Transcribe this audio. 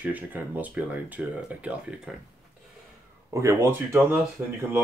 Account must be aligned to a GAFE account. Okay, once you've done that, then you can log